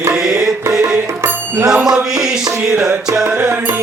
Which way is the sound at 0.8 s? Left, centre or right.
Right.